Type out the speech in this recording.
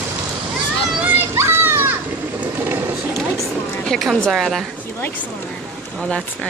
He likes Loretta. Here comes Loretta. He likes Loretta. Oh, that's nice.